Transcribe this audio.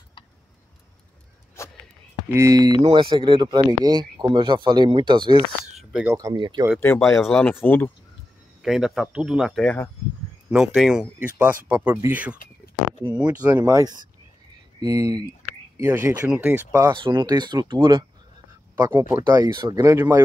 E não é segredo para ninguém, como eu já falei muitas vezes. Deixa eu pegar o caminho aqui, ó. Eu tenho baias lá no fundo, que ainda tá tudo na terra. Não tenho espaço para pôr bicho, com muitos animais. E a gente não tem espaço, não tem estrutura para comportar isso. A grande maioria.